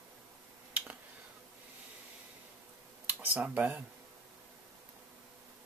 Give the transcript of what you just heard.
It's not bad.